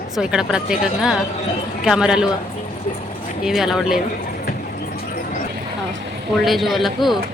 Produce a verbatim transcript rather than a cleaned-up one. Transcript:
So ఇక్కడ ప్రత్యేకంగా కెమెరాలు ఏవి అలౌడ్ లేదు. ఓల్డ్ ఏజ్ వాళ్ళకు.